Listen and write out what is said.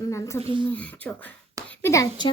Ben tadını çok. Bir daha açacağım.